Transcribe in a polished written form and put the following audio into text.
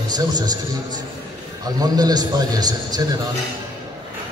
Els seus escrits, al món de les falles en general.